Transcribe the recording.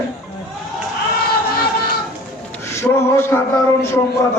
সহ সাধারণ সম্পাদক।